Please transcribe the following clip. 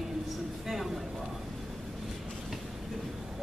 And family law. The